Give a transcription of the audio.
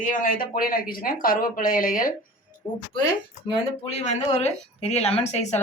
பெரிய வெங்காயத்தை பொடியை நறுக்கி வச்சுருக்கேன். கருவேப்பிலை இலைகள், உப்பு. இங்கே வந்து புளி வந்து ஒரு பெரிய லெமன் சைஸ்.